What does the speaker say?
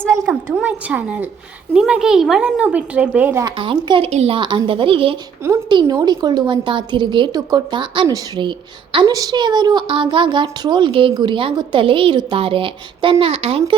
Welcome to my channel. ನಿಮಗೆ ಇವಳನ್ನು ಬಿಟ್ಟರೆ ಬೇರೆ ಆ್ಯಂಕರ್ ಇಲ್ಲ ಅಂದವರಿಗೆ ಮುಟ್ಟಿ ನೋಡಿಕೊಳ್ಳುವಂಥ ತಿರುಗೇಟು ಕೊಟ್ಟ ಅನುಶ್ರೀ. ಅನುಶ್ರೀ ಅವರು ಆಗಾಗ ಟ್ರೋಲ್ಗೆ ಗುರಿಯಾಗುತ್ತಲೇ ಇರುತ್ತಾರೆ. ತನ್ನ ಆ್ಯಂಕರ್.